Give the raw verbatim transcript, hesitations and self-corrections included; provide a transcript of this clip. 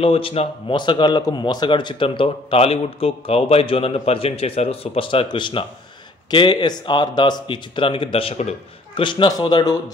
వచ్చిన మోసగాళ్లకు మోసగాడు చిత్రంతో టాలీవుడ్కు కౌబాయ్ జోనర్ను పరిచయం చేశారు super star Krishna. KSR Das ఈ చిత్రానికి దర్శకుడు. కృష్ణ సోదరుడు.